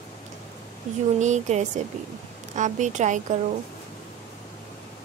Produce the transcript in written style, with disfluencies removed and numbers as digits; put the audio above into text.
Unique recipe, आप भी try करो।